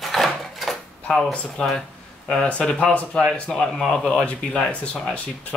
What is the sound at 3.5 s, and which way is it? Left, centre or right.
Speech, centre.